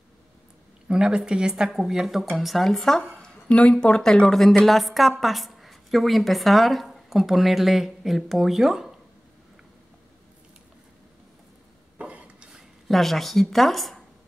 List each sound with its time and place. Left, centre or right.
0.8 s speech: centre
3.2 s a woman's voice: centre
12.0 s rub: centre
12.5 s speech: centre